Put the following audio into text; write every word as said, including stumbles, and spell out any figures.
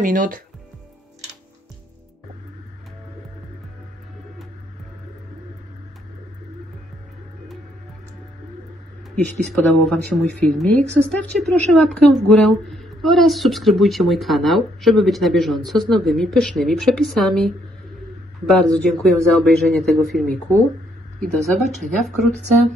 Minut. Jeśli spodobał Wam się mój filmik, zostawcie proszę łapkę w górę oraz subskrybujcie mój kanał, żeby być na bieżąco z nowymi pysznymi przepisami. Bardzo dziękuję za obejrzenie tego filmiku i do zobaczenia wkrótce.